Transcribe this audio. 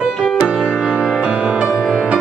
(no speech)